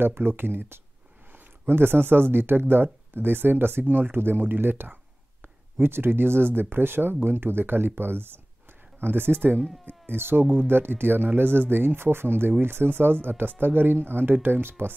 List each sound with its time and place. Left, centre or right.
0.0 s speech: right